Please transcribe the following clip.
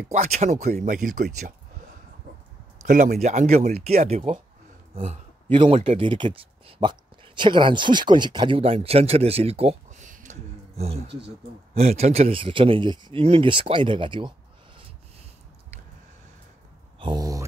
꽉 차놓고 막 읽고 있죠. 그러려면 이제 안경을 끼야 되고, 이동할 때도 이렇게 막 책을 한 수십 권씩 가지고 다니면 전철에서 읽고, 전철에서도. 네, 전철에서도 저는 이제 읽는 게 습관이 돼가지고.